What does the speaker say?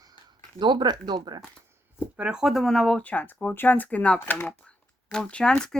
Добре, добре. Переходимо на Вовчанськ. Вовчанський напрямок. Вовчанський.